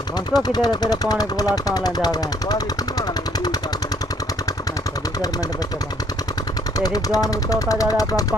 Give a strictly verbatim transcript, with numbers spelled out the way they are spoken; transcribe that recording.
हुन चौकी देर तेरे पानी को बोला असां लेंदे आ गए। अच्छा दो चार मिनट बचे पानी। ते जवान को चौथा ज़्यादा अपना।